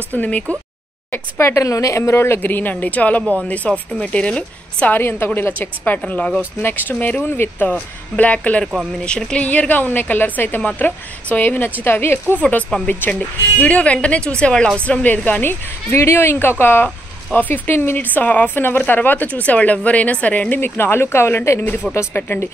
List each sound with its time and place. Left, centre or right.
0.1 s speech: left
1.4 s a woman's voice: left; by 4.9 s centre
4.9 s a woman's voice: left
12.4 s a woman's voice: left
13.6 s a woman's voice: left
15.9 s a woman's voice: left